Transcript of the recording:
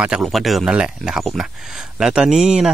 มาจากหลวงพ่อเดิมนั่นแหละนะครับผมนะ แล้วตอนนี้นะ